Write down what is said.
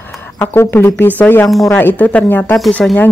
Aku beli pisau yang murah itu ternyata pisaunya.